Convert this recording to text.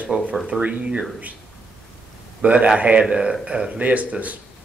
For 3 years. But I had a list of